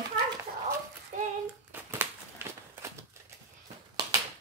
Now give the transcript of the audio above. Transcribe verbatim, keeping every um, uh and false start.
Hard to open.